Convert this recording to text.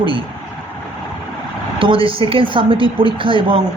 করি তোমাদের সেকেন্ড সাবমেটিভ পরীক্ষা এবং